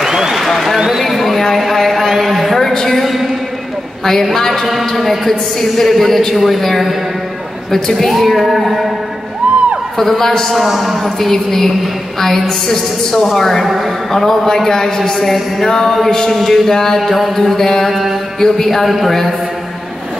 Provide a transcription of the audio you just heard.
Believe me, I heard you, I imagined and I could see a little bit that you were there. But to be here for the last song of the evening, I insisted so hard on all my guys who said, no, you shouldn't do that, don't do that, you'll be out of breath.